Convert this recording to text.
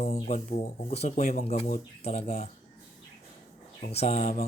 Kung po, kung gusto po yung manggamot talaga, kung sa mga